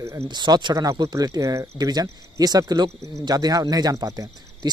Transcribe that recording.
South छोटा Nagpur division, ये सब के लोग ज़्यादा यहाँ नहीं जान पाते हैं। तो।